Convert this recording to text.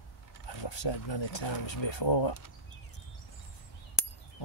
As I've said many times before.